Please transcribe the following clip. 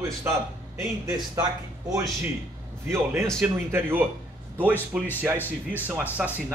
Do Estado. Em destaque hoje, violência no interior. Dois policiais civis são assassinados.